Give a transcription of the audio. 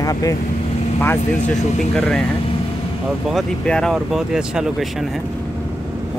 यहाँ पे 5 दिन से शूटिंग कर रहे हैं और बहुत ही प्यारा और बहुत ही अच्छा लोकेशन है।